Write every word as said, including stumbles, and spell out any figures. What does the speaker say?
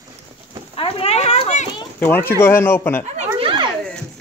Arvin, you wanna help me? Okay, why don't you go ahead and open it? Arvin, yes.